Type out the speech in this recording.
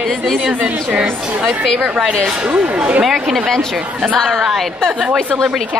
Disney's Adventure. My favorite ride is, ooh, American Adventure. That's not a ride. The Voice of Liberty.